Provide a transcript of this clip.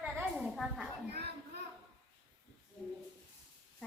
ได้หนึ่งผ้าขาว